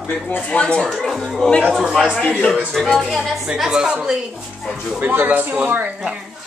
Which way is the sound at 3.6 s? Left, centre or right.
Centre.